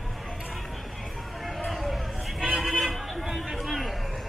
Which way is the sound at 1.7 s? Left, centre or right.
Centre.